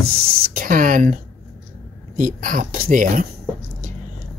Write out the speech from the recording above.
Scan the app there.